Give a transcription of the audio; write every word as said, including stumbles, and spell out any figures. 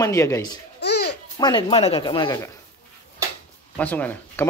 Dia guys. Mana mana kakak, mana kakak? Masuk mana?